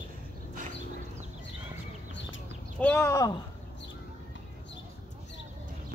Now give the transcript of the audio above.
Wow.